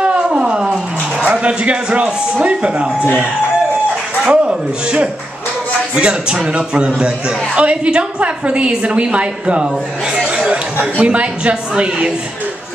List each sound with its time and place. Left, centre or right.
0.0 s a sound: centre
1.2 s a man's voice: right
4.3 s a woman's voice: right
10.1 s chatter: centre
10.8 s a woman's voice: right